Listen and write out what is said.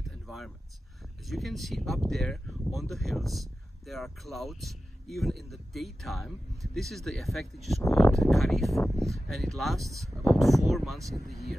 Environments. As you can see up there on the hills, there are clouds even in the daytime. This is the effect which is called Kharif, and it lasts about 4 months in the year.